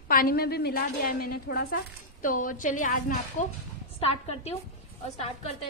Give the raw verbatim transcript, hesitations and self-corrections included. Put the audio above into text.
पानी में भी मिला दिया है मैंने थोड़ा सा। तो चलिए आज मैं आपको स्टार्ट करती हूँ और स्टार्ट करते।